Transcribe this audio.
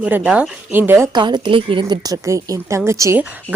முரணா இந்த காலத்துல இருந்துட்டு இருக்கு. என் தங்கச்சி.